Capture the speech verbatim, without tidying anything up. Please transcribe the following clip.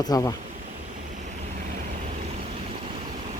Tava.